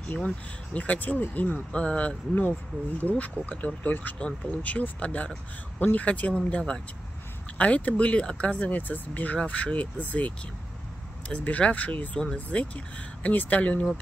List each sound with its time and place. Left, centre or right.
0.7 s speech: left